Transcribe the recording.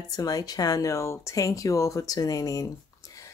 To my channel. Thank you all for tuning in.